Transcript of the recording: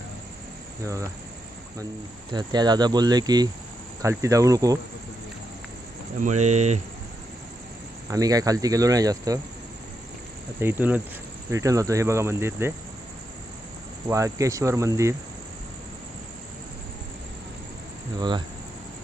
हे बघा, पण त्या दादा बोलले की खालती जाऊ नको, त्यामुळे आम्ही काय खालती गेलो नाही जास्त. आता इथूनच रिटर्न जातो. हे बघा मंदिर, ते वाळकेश्वर मंदिर. हे बघा.